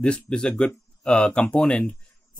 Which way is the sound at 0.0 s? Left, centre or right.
Centre.